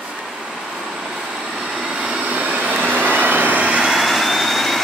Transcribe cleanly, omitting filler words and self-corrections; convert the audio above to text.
(no speech)